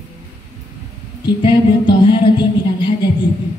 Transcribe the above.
Kitab Taharati minal hadathi.